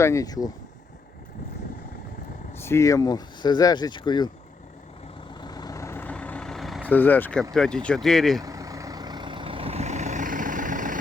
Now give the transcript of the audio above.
Та нічого. Сіємо СЗшечкою. СЗшка 5,4.